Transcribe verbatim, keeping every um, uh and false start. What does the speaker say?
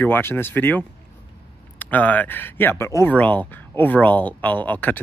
You're watching this video. Uh, yeah, but overall, overall, I'll, I'll cut to